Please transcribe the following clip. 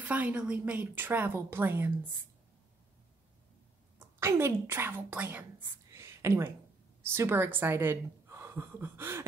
Finally made travel plans. I made travel plans. Anyway, super excited.